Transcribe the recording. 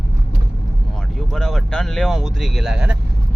મોઢિયું બરાબર ટર્ન લેવા ઉતરી ગઈ લાગે ને.